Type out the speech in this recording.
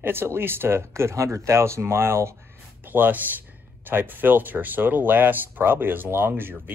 It's at least a good 100,000 mile plus type filter, so it'll last probably as long as your